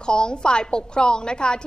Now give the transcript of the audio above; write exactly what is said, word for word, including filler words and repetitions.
ของฝ่ายปกครองนะคะ